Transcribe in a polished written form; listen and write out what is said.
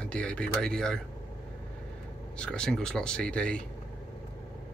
And DAB radio. It's got a single slot CD.